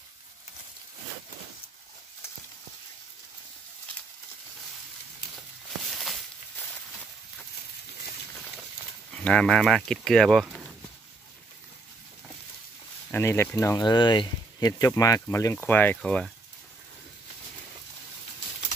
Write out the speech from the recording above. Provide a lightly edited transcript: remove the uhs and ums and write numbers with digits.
ມາ ມາ ມາ ກິນເກືອບໍ່? ອັນນີ້ແຫຼະພີ່ນ້ອງເອີຍ ຮຽນຈົບມາກໍມາລ້ຽງຄວາຍເຂົາວ່າ.